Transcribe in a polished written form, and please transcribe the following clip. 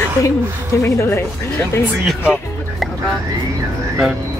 影唔影到你？我唔知啊。哥哥。